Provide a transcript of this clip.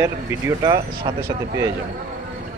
ভিডিওটা সাথে সাথে পেয়ে যান।